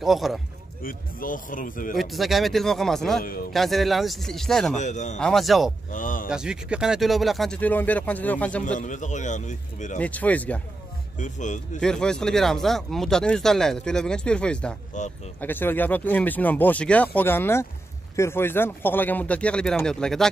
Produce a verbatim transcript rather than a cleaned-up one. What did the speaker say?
Oxiri. O'ttiz oxiri bo'lsa beramiz. O'ttizdan kamga telefon qilmasin, ha? Yo'q, yo'q. Konditsionerlarimiz ishlaydimi? Ishlaydi, ha. Hammasi javob. Ha. Yaxshi, Vikipga qanday to'lov bilan, qancha to'lovini berib, qancha to'lov, qancha muddat? Bersa qolganini Vikip beramiz. Nechi foizga? To'rt foiz. To'rt foiz qilib beramiz, ha? Muddatni o'zi tanlaydi. To'lab bo'lgancha to'rt foizdan. Farqi. Aka chiroyli gapiryapti, o'n besh million boshiga, qolganini to'rt foizdan xohlagan muddatga qilib beraman deyaptilar aka.